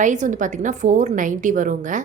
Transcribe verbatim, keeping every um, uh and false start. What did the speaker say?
Price வந்து பார்த்தீங்கன்னா four ninety வருங்க.